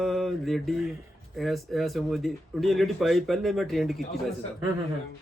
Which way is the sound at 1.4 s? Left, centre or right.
Centre.